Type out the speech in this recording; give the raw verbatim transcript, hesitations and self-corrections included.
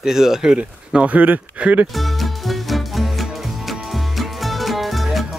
Det hedder hytte. Nå, hytte. Hytte.